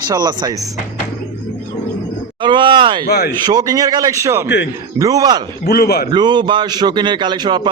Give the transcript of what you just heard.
মাশাআল্লাহ সাইজ। ভাই, ভাই। শোকিং এর collection. Shocking. Blue bar. Blue bar. Blue bar shocking এর কালেকশন।